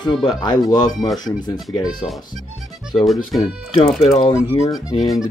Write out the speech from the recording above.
But I love mushrooms in spaghetti sauce. So we're just going to dump it all in here, and the